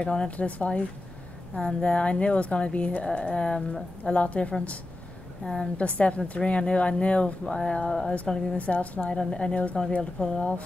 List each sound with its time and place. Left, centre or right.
0.0 s a woman's voice: left
0.4 s speech: left
1.6 s a woman's voice: left
3.2 s a woman's voice: left
5.4 s speech: centre
5.8 s speech: left
7.5 s speech: centre
8.5 s speech: left
9.1 s a woman's voice: centre